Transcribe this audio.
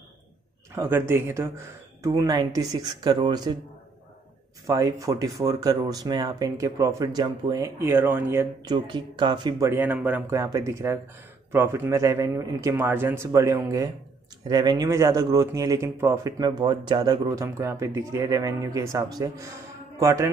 अगर देखें तो 296 करोड़ से 544 करोड़ में यहाँ पे इनके प्रॉफिट जंप हुए हैं year on year, जो कि काफ़ी बढ़िया नंबर हमको यहाँ पे दिख रहा है। प्रॉफिट में रेवेन्यू इनके मार्जिन्स बड़े होंगे, रेवेन्यू में ज़्यादा ग्रोथ नहीं है लेकिन प्रॉफिट में बहुत ज़्यादा ग्रोथ हमको यहाँ पे दिख रही है रेवेन्यू के हिसाब से। क्वार्टर।